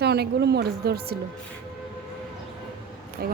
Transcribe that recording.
অনেকগুলো মরিচ ধরছিল।